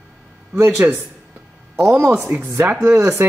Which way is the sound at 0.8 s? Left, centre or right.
Right.